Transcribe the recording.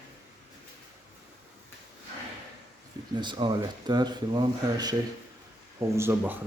Fitness alətlər filan, hər şey hovuza baxır.